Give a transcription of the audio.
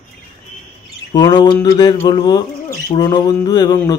পুরনো বন্ধুদের বলবো, পুরনো বন্ধু এবং